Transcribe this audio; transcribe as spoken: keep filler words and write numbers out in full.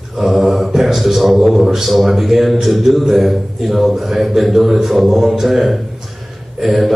uh, pastors all over. So I began to do that. You know, I had been doing it for a long time. And